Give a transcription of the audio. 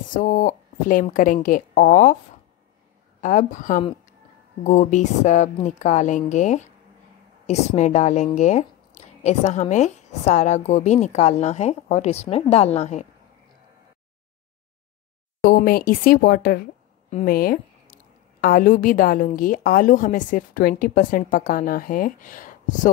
सो flame करेंगे of. अब हम गोभी सब निकालेंगे, इसमें डालेंगे। ऐसा हमें सारा गोभी निकालना है और इसमें डालना है। तो मैं इसी वाटर में आलू भी डालूंगी। आलू हमें सिर्फ 20% पकाना है।